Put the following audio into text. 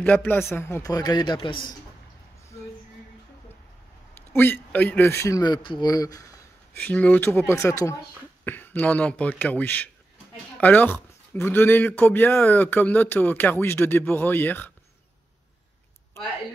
De la place, hein. On pourrait gagner de la place. Oui, le film pour filmer autour pour pas que ça tombe. Non, non, pas Carwish. Alors, vous donnez combien comme note au Carwish de Déborah hier? Ouais.